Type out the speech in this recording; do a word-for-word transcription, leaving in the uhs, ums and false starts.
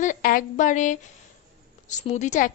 একবারে স্মুদিটা।